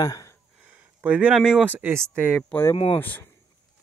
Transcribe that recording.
Pues bien amigos, podemos.